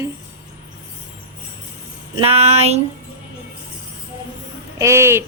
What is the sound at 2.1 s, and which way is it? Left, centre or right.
Music, right.